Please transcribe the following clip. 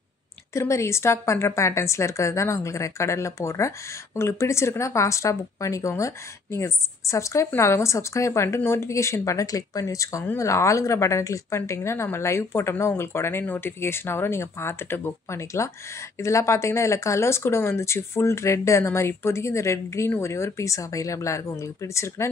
திரும்ப ரீஸ்டாக் பண்ணுற பேட்டர்ன்ஸில் இருக்கிறது தான் நான் உங்களுக்கு ரெக்கார்டரில் போடுறேன். உங்களுக்கு பிடிச்சிருக்குன்னா ஃபாஸ்ட்டாக புக் பண்ணிக்கோங்க. நீங்கள் சப்ஸ்கிரைப் பண்ணாதவங்க சப்ஸ்கிரைப் பண்ணிட்டு notification button click பண்ணி வச்சுக்கோங்க. அதில் ஆளுங்கிற பட்டனை கிளிக் பண்ணிட்டீங்கன்னா நம்ம லைவ் போட்டோம்னா உங்களுக்கு உடனே நோட்டிஃபிகேஷன் வரும். நீங்கள் பார்த்துட்டு புக் பண்ணிக்கலாம். இதெல்லாம் பார்த்தீங்கன்னா இதில் கலர்ஸ் கூட வந்துச்சு, ஃபுல் ரெட்டு அந்த மாதிரி. இப்போதைக்கு இந்த ரெட் க்ரீன் ஒரே ஒரு பீஸ் அவைலபிளாக இருக்குது. உங்களுக்கு பிடிச்சிருக்குன்னா.